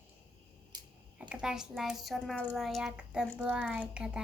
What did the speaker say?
Arkadaşlar, son olarak da bu arkadaşlar.